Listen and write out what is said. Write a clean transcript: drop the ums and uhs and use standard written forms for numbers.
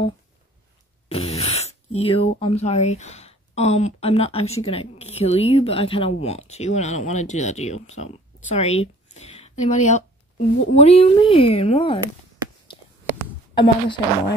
You, I'm sorry. I'm not actually gonna kill you, but I kind of want to, and I don't want to do that to you, so, sorry. Anybody else? What do you mean? Why? I'm not the same way.